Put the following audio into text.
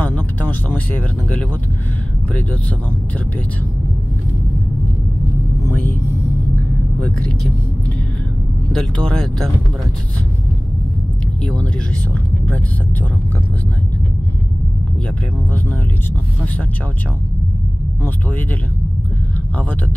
Ну потому что мы Северный Голливуд, придется вам терпеть мои выкрики. Дель Торо — это братец. И он режиссер, братец актера, как вы знаете. Я прямо его знаю лично. Ну все, чао-чао. Мост увидели. А вот это.